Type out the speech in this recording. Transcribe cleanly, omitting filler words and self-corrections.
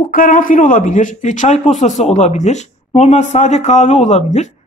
Bu karanfil olabilir, çay posası olabilir, normal sade kahve olabilir.